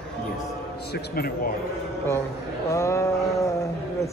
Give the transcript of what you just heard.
Yes. 6-minute walk. Oh, let's